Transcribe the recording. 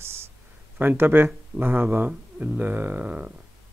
فانتبه لهذا.